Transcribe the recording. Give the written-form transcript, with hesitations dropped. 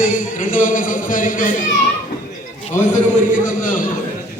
രണ്ടു വാക്ക് സംസാരിക്കാൻ അവസരമൊരുക്കി തന്ന.